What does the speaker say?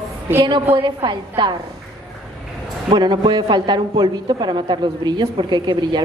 ¿Qué no puede faltar? Bueno, no puede faltar un polvito para matar los brillos porque hay que brillar.